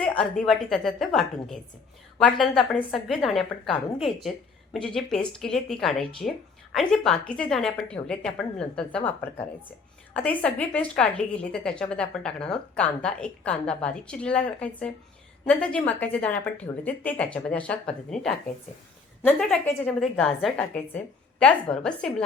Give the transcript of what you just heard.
अर्धी वाटी त्याच्यात ते वाटून घ्यायचे. वाटल्यानंतर आपण हे सगळे दाणे आपण काढून घ्यायचे, म्हणजे जे पेस्ट केली आहे ती काढायची आहे आणि जे बाकीचे दाणे आपण ठेवले ते आपण नंतरचा वापर करायचे. आता ही सगळी पेस्ट काढली गेली तर त्याच्यामध्ये आपण टाकणार आहोत कांदा. एक कांदा बारीक चिरलेला टाकायचा आहे. नंतर जे मकाचे दाणे आपण ठेवले ते ते त्याच्यामध्ये अशाच पद्धतीने टाकायचे. नंतर टाकायचे त्याच्यामध्ये गाजर टाकायचे, त्याचबरोबर सिमला.